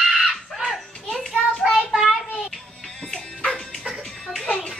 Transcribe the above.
Let's go play Barbie. Okay.